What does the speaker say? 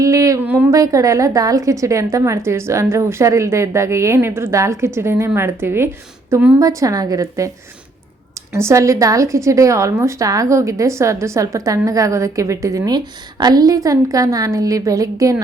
ಇಲ್ಲಿ ಮುಂಬೈ ಕಡೆ ಎಲ್ಲ ದಾಲ್ ಕಿಚಡಿ ಅಂತ ಮಾಡ್ತೀವಿ. ಅಂದರೆ ಹುಷಾರಿಲ್ಲದೆ ಇದ್ದಾಗ ಏನಿದ್ರು ದಾಲ್ ಕಿಚಡಿನೇ ಮಾಡ್ತೀವಿ, ತುಂಬ ಚೆನ್ನಾಗಿರುತ್ತೆ. ಸೊ ಅಲ್ಲಿ ದಾಲ್ ಕಿಚಡಿ ಆಲ್ಮೋಸ್ಟ್ ಆಗೋಗಿದೆ. ಸೊ ಅದು ಸ್ವಲ್ಪ ತಣ್ಣಗಾಗೋದಕ್ಕೆ ಬಿಟ್ಟಿದ್ದೀನಿ. ಅಲ್ಲಿ ತನಕ ನಾನಿಲ್ಲಿ ಬೆಳಿಗ್ಗೆ.